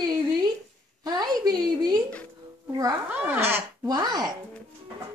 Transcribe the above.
Baby. Hi, baby. Rawr. What?